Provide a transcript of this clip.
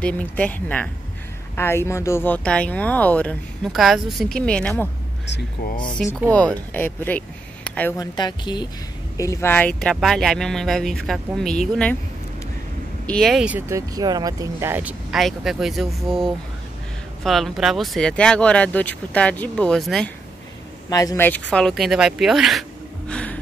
Me internar. Aí mandou voltar em uma hora. No caso, 5:30, né, amor? 5 horas. 5 horas, é por aí. Aí o Rony tá aqui, ele vai trabalhar, minha mãe vai vir ficar comigo, né? E é isso, eu tô aqui, ó, na maternidade. Aí qualquer coisa eu vou falando pra vocês. Até agora a dor, tipo, tá de boas, né? Mas o médico falou que ainda vai piorar.